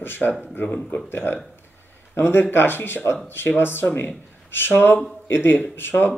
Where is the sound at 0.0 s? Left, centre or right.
Left.